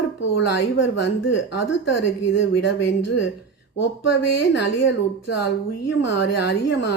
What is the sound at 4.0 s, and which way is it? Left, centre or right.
Speech, left.